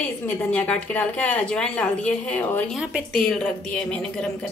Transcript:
इसमें धनिया काट के डाल के अजवाइन डाल दिए है और यहाँ पे तेल रख दिया है मैंने गरम करने।